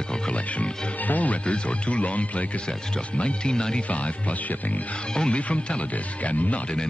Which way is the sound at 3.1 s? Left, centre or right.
Left.